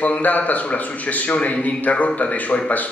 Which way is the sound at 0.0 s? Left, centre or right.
Left.